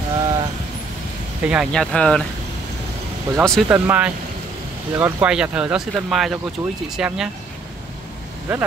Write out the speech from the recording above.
Hình ảnh nhà thờ này của giáo xứ Tân Mai. Bây giờ con quay nhà thờ giáo xứ Tân Mai cho cô chú anh chị xem nhé. Rất là